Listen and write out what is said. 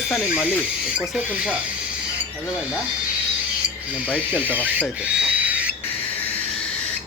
నేను మళ్ళీ ఎక్కువసేపు ఉంటా, అర్థమైందా? నేను బయటికి వెళ్తా ఫస్ట్ అయితే.